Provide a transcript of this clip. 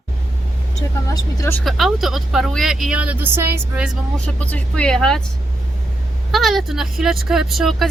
Czekam, aż mi troszkę auto odparuje i jadę do Sainsbury's, bo muszę po coś pojechać. Ale tu na chwileczkę przy okazji.